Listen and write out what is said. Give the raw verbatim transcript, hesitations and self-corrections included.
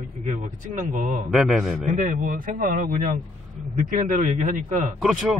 이게 뭐 이렇게 찍는 거. 네네네네. 근데 뭐 생각 안 하고 그냥 느끼는 대로 얘기하니까 그렇죠.